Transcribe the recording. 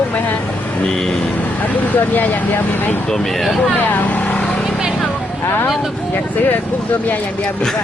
กุ้งไหมฮะ มี เอากุ้งตัวเมียอย่างเดียวมีไหม กุ้งตัวเมีย ตัวผู้ไม่เอา ไม่เป็นค่ะ เอาอยากซื้อกุ้งตัวเมียอย่างเดียวมีป่ะ?